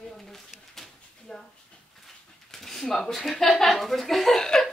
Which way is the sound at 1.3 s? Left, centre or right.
Centre.